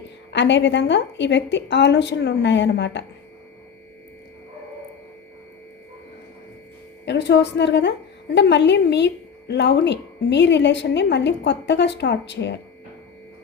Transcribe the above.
అనే విధంగా ఈ వ్యక్తి ఆలోచనలు ఉన్నాయన్నమాట. ఇక్కడ చూస్తున్నారు కదా, అంటే మళ్ళీ మీ లవ్ని, మీ రిలేషన్ని మళ్ళీ కొత్తగా స్టార్ట్ చేయాలి.